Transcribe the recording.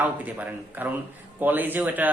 পেতে পারেন, কারণ কলেজেও এটা।